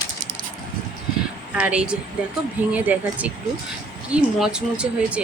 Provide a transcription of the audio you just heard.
আর এই যে দেখো ভেঙে দেখাচ্ছি একটু কি মচমচে হয়েছে।